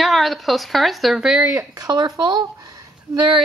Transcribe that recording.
Here are the postcards. They're very colorful. There